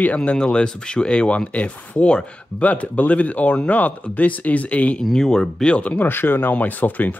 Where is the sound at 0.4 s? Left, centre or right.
Centre.